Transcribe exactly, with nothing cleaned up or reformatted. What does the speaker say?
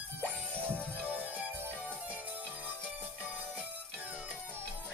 (no speech)